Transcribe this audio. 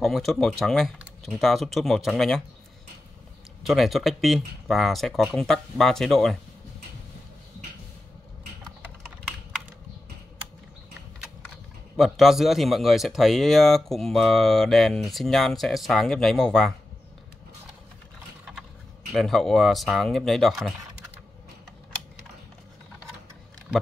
Có một chốt màu trắng này, chúng ta rút chốt màu trắng này nhé. Chốt này chốt cách pin và sẽ có công tắc 3 chế độ này. Bật ra giữa thì mọi người sẽ thấy cụm đèn xi nhan sẽ sáng nhấp nháy màu vàng. Đèn hậu sáng nhấp nháy đỏ này. Bật.